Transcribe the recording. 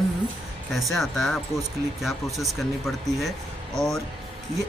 कैसे आता है, आपको उसके लिए क्या प्रोसेस करनी पड़ती है और ये।